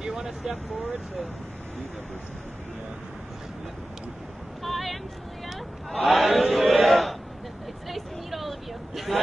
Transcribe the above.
You want to step forward? So. Hi, I'm Julia. Hi, I'm Julia. It's nice to meet all of you.